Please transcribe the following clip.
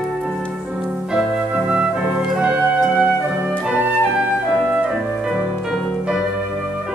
(no speech)